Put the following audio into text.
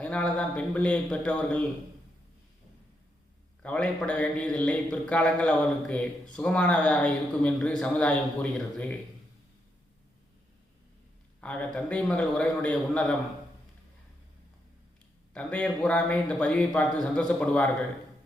அதனால தான் பெண் பிள்ளையை பெற்றவர்கள் கவலைப்பட வேண்டியதில்லை, பிற்காலங்கள் அவர்களுக்கு சுகமானவையாக இருக்கும் என்று சமுதாயம் கூறுகிறது. ஆக தந்தை மகள் உறவினுடைய உன்னதம். தந்தையர் பூராமே இந்த பதிவை பார்த்து சந்தோஷப்படுவார்கள்.